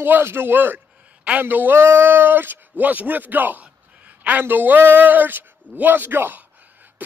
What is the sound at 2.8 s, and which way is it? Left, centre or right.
A man's voice, right.